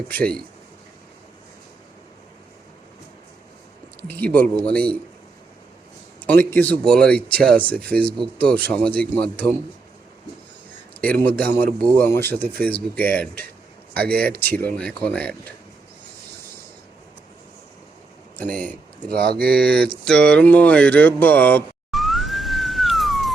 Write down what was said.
ব্যবসায়ী। কি বলবো, মানে অনেক কিছু বলার ইচ্ছা আছে। ফেসবুক তো সামাজিক মাধ্যম, এর মধ্যে আমার বউ আমার সাথে ফেসবুকে অ্যাড, আগে অ্যাড ছিল না, এখন অ্যাড। মানে রাগে তোর মায়ের বাপ।